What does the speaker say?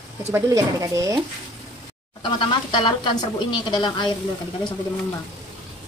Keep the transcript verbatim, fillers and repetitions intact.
Kita cuba dulu ya, kade-kade. Pertama-tama kita larutkan serbuk ini ke dalam air dulu, kade-kade, sampai dia mengembang.